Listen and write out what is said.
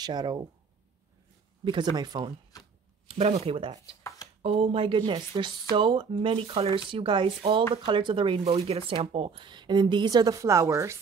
Shadow because of my phone, but I'm okay with that. Oh my goodness, there's so many colors, you guys. All the colors of the rainbow, you get a sample. And then these are the flowers.